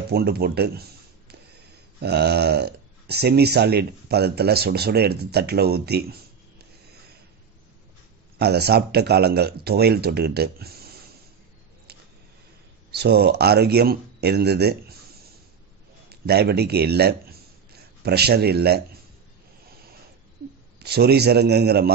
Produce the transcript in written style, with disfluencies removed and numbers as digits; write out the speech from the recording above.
பூண்டு போட்டு semi solid பதத்தில் சுட சுட எடுத்து தட்டில் ஊற்றி அதை சாப்பிட்ட காலங்கள் துவையல் தொட்டுக்கிட்டு. ஸோ ஆரோக்கியம் இருந்தது, டயபெட்டிக் இல்லை, ப்ரெஷர் இல்லை, சொறி சரங்குங்கிற.